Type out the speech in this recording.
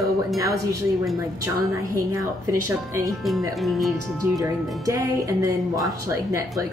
So now is usually when like John and I hang out, finish up anything that we needed to do during the day, and then watch like Netflix.